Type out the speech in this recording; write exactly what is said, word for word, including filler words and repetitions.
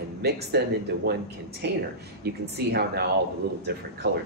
And mix them into one container, you can see how now all the little different colored